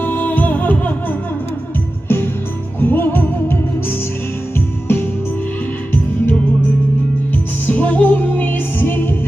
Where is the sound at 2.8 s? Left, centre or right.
Left.